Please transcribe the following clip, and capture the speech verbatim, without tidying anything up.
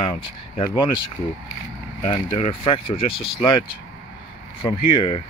Mount. It had one screw, and the refractor just a slide from here.